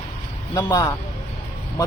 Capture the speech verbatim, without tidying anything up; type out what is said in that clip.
ನಮ್ಮ.